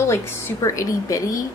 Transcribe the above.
Like super itty bitty.